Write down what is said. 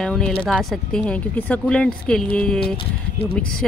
उन्हें लगा सकते हैं, क्योंकि सकुलेंट्स के लिए ये जो मिक्सचर